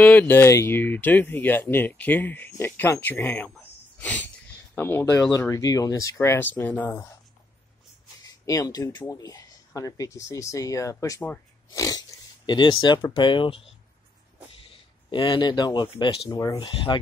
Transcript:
Good day, YouTube. You got Nick here, Nick Country Ham. I'm gonna do a little review on this Craftsman M220 150cc push mower. It is self-propelled, and it don't look the best in the world. I